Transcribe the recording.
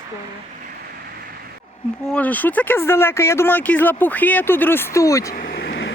Боже, що таке здалека? Я думала, якісь лопухи тут ростуть.